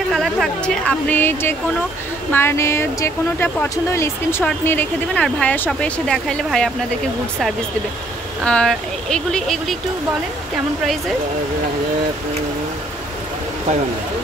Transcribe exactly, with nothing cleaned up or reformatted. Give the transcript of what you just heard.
Colour থাকছে। আপনি যে কোনো মানে যে কোনোটা পছন্দ হলে স্ক্রিনশট নিয়ে রেখে দেবেন, আর ভাইয়া শপে এসে দেখাইলে ভাই আপনাদেরকে গুড সার্ভিস দেবে। আর এগুলি এগুলি একটু বলেন কেমন প্রাইসের? Five hundred.